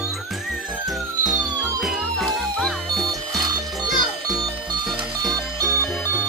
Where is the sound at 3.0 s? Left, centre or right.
Right.